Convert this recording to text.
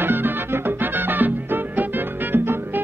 (no speech)